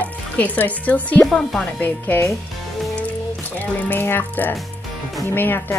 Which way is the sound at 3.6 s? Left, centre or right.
Left.